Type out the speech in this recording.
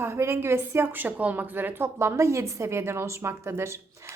Kahverengi ve siyah kuşak olmak üzere toplamda 7 seviyeden oluşmaktadır.